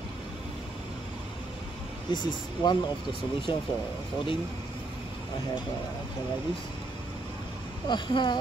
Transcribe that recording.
This is one of the solution for folding. I have can like this.